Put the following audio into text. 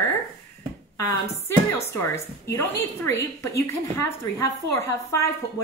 Cereal stores. You don't need 3, but you can have 3, have 4, have 5, put